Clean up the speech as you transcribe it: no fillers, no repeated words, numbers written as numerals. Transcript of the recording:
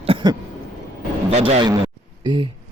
Vagina.